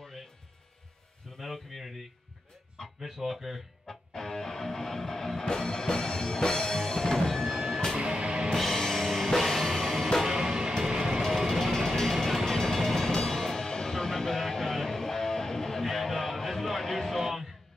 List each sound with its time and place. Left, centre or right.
1.4 s speech: centre
3.0 s speech: centre
3.8 s music: centre
8.0 s music: right
8.5 s music: centre
10.2 s music: centre